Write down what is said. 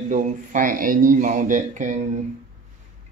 Don't find any mouse that can.